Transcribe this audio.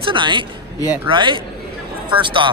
Tonight, Yeah. right? First off,